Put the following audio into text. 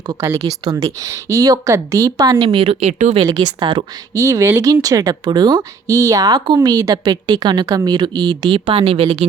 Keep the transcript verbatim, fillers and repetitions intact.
కలిగిస్తుంది. ఈ యొక్క దీపాన్ని మీరు ఎటు వెలిగిస్తారు? ఈ వెలిగించేటప్పుడు ఈ ఆకు మీద పెట్టి కనుక మీరు ఈ దీపాన్ని వెలిగి.